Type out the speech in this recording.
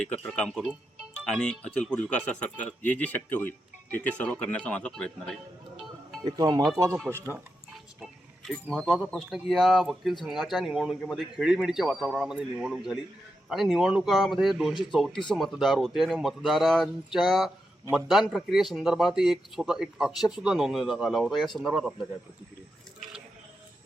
एकत्र काम करू आणि अचलपूर विकासासारखं जे जे शक्य होईल ते ते सर्व करण्याचा माझा प्रयत्न राहील. एक महत्त्वाचा प्रश्न की या वकील संघाच्या निवडणुकीमध्ये खेळीमेळीच्या वातावरणामध्ये निवडणूक झाली आणि निवडणुकामध्ये 234 मतदार होते आणि मतदारांच्या मतदान प्रक्रियेसंदर्भात एक स्वतः एक आक्षेपसुद्धा नोंदवण्यात आला होता. या संदर्भात आपल्या काय प्रतिक्रिया?